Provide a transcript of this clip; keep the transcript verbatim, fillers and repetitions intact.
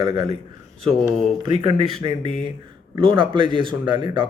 So pre condition ఏంటి? Loan apply చేసి ఉండాలి.